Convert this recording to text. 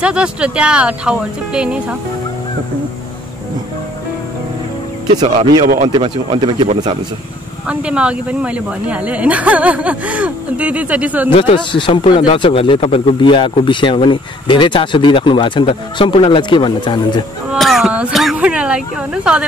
Just त्यहाँ ठाउँहरू चाहिँ प्लेनै छ। के छ, हामी अब अन्त्यमा छौँ, अन्त्यमा के भन्न चाहनुहुन्छ? अन्त्यमा अघि पनि मैले भनिहालेँ होइन, दुई दुईचोटि सोध्नु। जस्तो सम्पूर्ण दर्शकहरूले तपाईँहरूको बिहाको विषयमा पनि धेरै चासो दिइराख्नु भएको छ नि त, सम्पूर्णलाई के भन्न चाहनुहुन्छ? अब सम्पूर्णलाई के भन्नु, सधैँ।